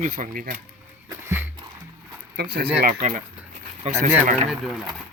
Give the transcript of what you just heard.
อยู่ฝั่งนี้กัน ต้องใส่สลับกันอ่ะ ต้องใส่ อันเนี้ย สลับกัน มันไม่โดนอ่ะ